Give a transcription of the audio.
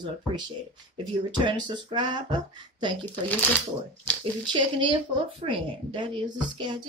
Are appreciated. If you're a returning subscriber, thank you for your support. If you're checking in for a friend, that is the Skagit.